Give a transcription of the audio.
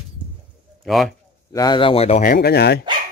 Rồi ra ngoài đầu hẻm cả nhà ơi.